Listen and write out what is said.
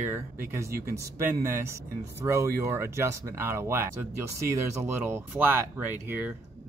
Because you can spin this and throw your adjustment out of whack. So you'll see there's a little flat right here.